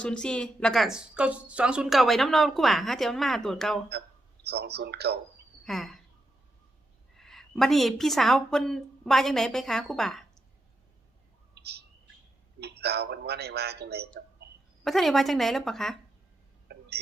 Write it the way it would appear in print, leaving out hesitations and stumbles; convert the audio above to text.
04 แล้วก็ 209 ไว้นำเนาะครูบา หาเทื่อมันมาตัวเก่า ครับ 209 ค่ะ บัดนี้พี่สาวเพิ่นว่าจั่งใดไปคะครูบา พี่สาวเพิ่นว่าได้ว่าจั่งใดครับ บ่ทันได้ว่าจั่งใดแล้วบ่คะ เพิ่น